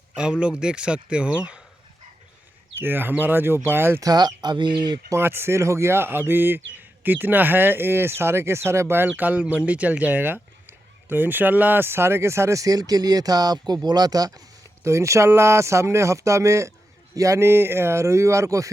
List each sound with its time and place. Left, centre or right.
0.2 s a man's voice: centre
2.7 s speech: right
4.0 s speech: right
4.4 s speech: right
5.2 s speech: right
9.1 s speech: right
14.8 s speech: right